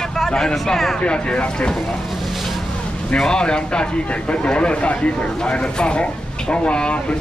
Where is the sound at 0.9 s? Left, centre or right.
Left.